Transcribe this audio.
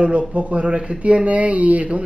Los pocos errores que tiene y